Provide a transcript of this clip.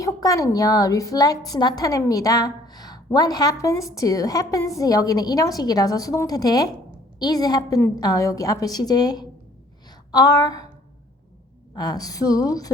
효과는요, reflects 나타냅니다. What happens to, happens 여기는 일형식이라서 수동태 돼. Is happen, 여기 앞에 시제 are, 수.